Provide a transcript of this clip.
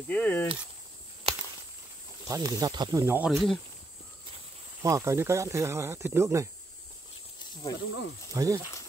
Phải thì nhặt thật nhỏ nhỏ đấy chứ. Hoa cái này cái ăn thịt nước này. Đấy chứ.